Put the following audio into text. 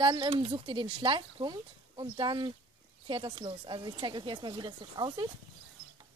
Dann sucht ihr den Schleifpunkt und dann fährt das los. Also ich zeige euch erstmal, wie das jetzt aussieht.